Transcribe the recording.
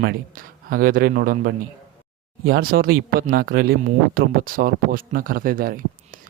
ಮಾಡಿ. ಹಾಗಾದರೆ ನೋಡೋಣ ಬನ್ನಿ. 2024ರಲ್ಲಿ 39,000 ಪೋಸ್ಟ್ನ ಕರೆದಿದ್ದಾರೆ.